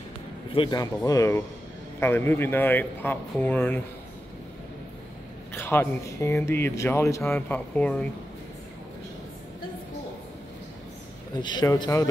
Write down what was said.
If you look down below, Valley Movie Night, popcorn, cotton candy, Jolly Time popcorn. This is cool. It's Showtime.